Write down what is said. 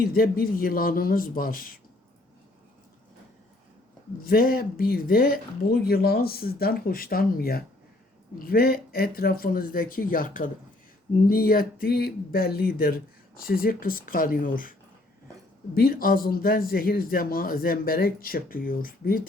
De bir yılanınız var. Ve bir de bu yılan sizden hoşlanmıyor. Ve etrafınızdaki yakın. Niyeti bellidir. Sizi kıskanıyor. Bir ağzından zehir zemberek çıkıyor. Bir